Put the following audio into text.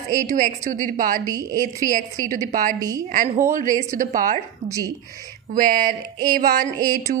A2 x2 to the power d, A3 x3 to the power d, and whole raised to the power g, where a1, a2,